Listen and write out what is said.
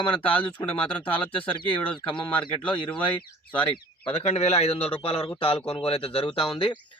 మనం తాళ్ళు చూసుకుంటే మాత్రం తాళ్ళు వచ్చేసరికి ఈరోజు ఖమ్మం మార్కెట్లో 11,500 రూపాయల వరకు తాళ్ళు కొనుగోలు అయితే జరుగుతూ ఉంది.